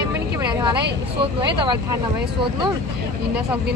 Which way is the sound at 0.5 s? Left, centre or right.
Centre.